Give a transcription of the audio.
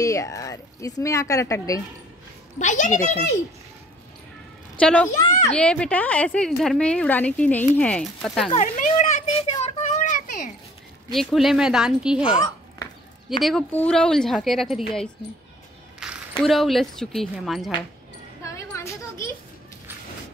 यार इसमें आकर अटक गई। भैया ये देखो। चलो ये बेटा ऐसे घर में उड़ाने की नहीं है पतंग। घर में ही उड़ाते हैं इसे, और कहाँ उड़ाते हैं? ये खुले मैदान की है। ये देखो पूरा उलझा के रख दिया इसने, पूरा उलझ चुकी है मांझा।